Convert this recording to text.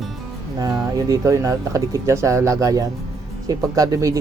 Na yun dito, yung nakadikit dyan sa lagayan. Kasi pagka dumidikit